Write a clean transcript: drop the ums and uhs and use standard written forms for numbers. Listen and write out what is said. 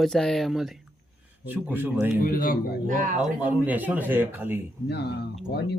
બચાય એમાંથી. શું કહું છું ભાઈ, આવું મારું નેસણ છે ખાલી. ના, કોની.